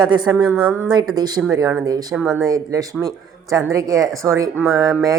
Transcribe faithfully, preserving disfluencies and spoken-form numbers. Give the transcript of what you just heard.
അതേസമയം നന്നായിട്ട് ദേഷ്യം വരികയാണ്. ദേഷ്യം വന്ന് ലക്ഷ്മി ചന്ദ്രയ്ക്ക്, സോറി, മേ.